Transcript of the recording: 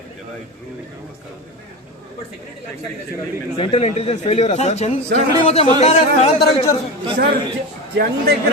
ಜನ ಇದ್ದರೂ. Central intelligence failure sir? Changadi ಮತ್ತೆ ಮಂದಾರ ಸ್ಥಳಾಂತರ ವಿಚಾರ.